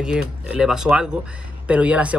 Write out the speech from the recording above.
Que le pasó algo, pero ya la